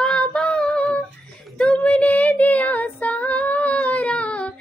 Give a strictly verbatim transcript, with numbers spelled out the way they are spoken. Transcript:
बाबा तुमने दिया सहारा।